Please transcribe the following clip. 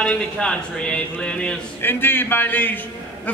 The country, eh, Polonius? Indeed, my liege. The